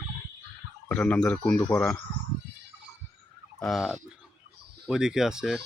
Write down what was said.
ওটার নাম ধরে কুন্দুপাড়া। আর ওইদিকে আছে।